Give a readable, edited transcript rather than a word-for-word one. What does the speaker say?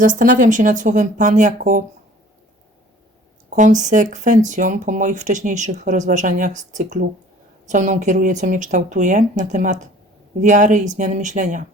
Zastanawiam się nad słowem Pan jako konsekwencją po moich wcześniejszych rozważaniach z cyklu Co mną kieruje, co mnie kształtuje na temat wiary i zmiany myślenia.